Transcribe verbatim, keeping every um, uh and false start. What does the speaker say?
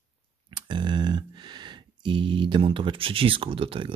i demontować przycisków do tego.